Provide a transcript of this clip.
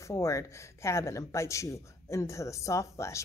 Forward cabin and bites you into the soft flesh.